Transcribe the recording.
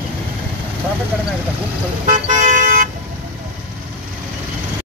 Traffic ಕಡಿಮೆ ಆಗುತ್ತೆ. ಗುಂಪು.